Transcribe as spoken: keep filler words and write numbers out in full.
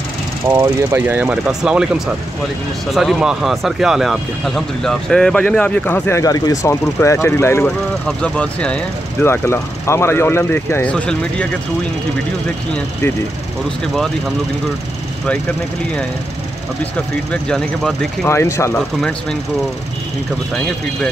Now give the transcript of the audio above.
और ये भाई आए हैं हमारे पास। अस्सलाम वालेकुम सर। वालेकुम। सर जी माँ, हाँ सर, क्या हाल है आपके? अल्हम्दुलिल्लाह। आप भाई जान, आप ये कहाँ से आए गाड़ी को ये साउंड प्रूफ कराया, H I D light लगवाया? हाफिज़ाबाद से आए हैं। जज़ाकल्लाह। आप हमारा ये ऑनलाइन देख के आए हैं? सोशल मीडिया के थ्रू इनकी वीडियोस देखी हैं। जी जी। और उसके बाद ही हम लोग इनको ट्राई करने के लिए आए हैं। अभी इसका फीडबैक जाने के बाद देखेंगे। हाँ, इंशाअल्लाह। और कमेंट्स में इनको इनका बताएंगे फीडबैक।